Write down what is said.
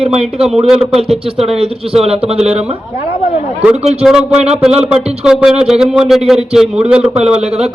మా ఇంటికి 3000 రూపాయలు తెచ్చిస్తాడని ఎదురు చూసే వాళ్ళు ఎంతమంది లేరమ్మా? కొడుకులు చూడకపోయినా, పిల్లలు పట్టించుకోకపోయినా జగన్మోహన్ రెడ్డి గారు ఇచ్చే 3000 రూపాయల వల్లే కదా.